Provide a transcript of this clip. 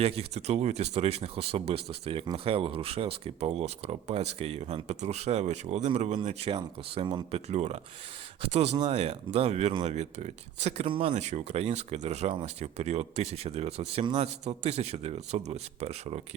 Як їх титулують історичних особистостей, як Михайло Грушевський, Павло Скоропадський, Євген Петрушевич, Володимир Винниченко, Симон Петлюра. Хто знає, дав вірну відповідь. Це керманичі української державності в період 1917-1921 років.